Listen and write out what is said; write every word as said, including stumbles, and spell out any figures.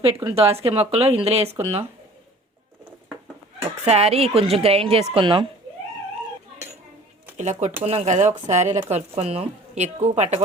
పెట్టుకున్న దోసకాయ ముక్కలు ఇందులో వేసుకుందాం. ఒకసారి కొంచెం గ్రైండ్ చేసుకుందాం. ఇలా కొట్టుకున్నాం కదా, ఒకసారి ఇలా కలుపుకుందాం. ఎక్కువ పట్టకూడదు.